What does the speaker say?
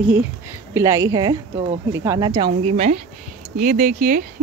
ही पिलाई है, तो दिखाना चाहूँगी मैं। ये देखिए।